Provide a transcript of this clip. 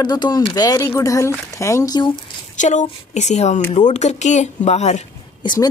दो तुम। Very good Hulk, thank you. चलो इसे हम लोड करके बाहर इसमें।